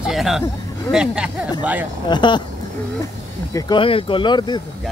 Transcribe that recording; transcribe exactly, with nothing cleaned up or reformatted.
Vaya. Que cogen el color, dice.